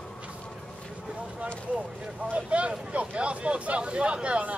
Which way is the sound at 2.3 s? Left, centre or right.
Right.